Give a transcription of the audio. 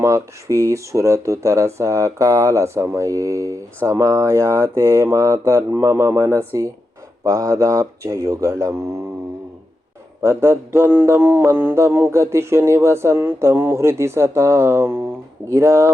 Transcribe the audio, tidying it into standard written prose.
కామాక్ష్వీ సురతు తరసా కాలసమయే సమాయాతే మాతర్మమ మనసి పాదాబ్జయుగళం. పదద్వంద్వం మందం గతిషు నివసంతం హృది సతాం గిరా.